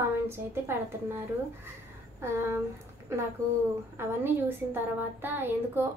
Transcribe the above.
Comments అయితే పెడుతున్నారు. నాకు అవన్నీ చూసిన తర్వాత ఎందుకో.